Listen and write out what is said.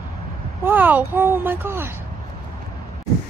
Wow, oh my god.